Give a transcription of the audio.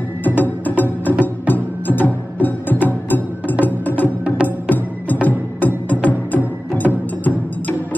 (no speech)